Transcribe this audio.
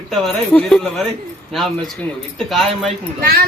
விட்ட வரை உயிருள்ள வரை ஞாபகம் வச்சுக்கோங்க. விட்டு காயமாய்க்கும்.